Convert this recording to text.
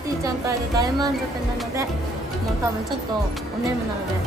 ティちゃんと会えて大満足なので、もう多分ちょっとお眠なので。